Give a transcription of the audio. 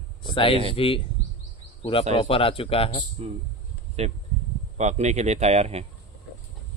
Size भी पूरा proper आ चुका है। सिर्फ पकने के लिए तैयार है।